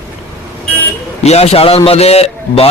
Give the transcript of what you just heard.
या शाळांमध्ये.